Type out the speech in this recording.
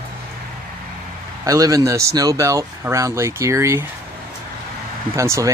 I live in the snow belt around Lake Erie in Pennsylvania.